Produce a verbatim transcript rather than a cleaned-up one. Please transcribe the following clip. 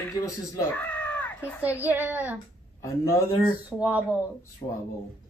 Give us his luck. He said, yeah. Another Swablu. Swablu.